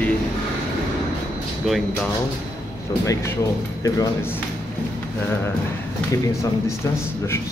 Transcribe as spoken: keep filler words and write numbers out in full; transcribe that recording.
Going down, so make sure everyone is uh, keeping some distance. The.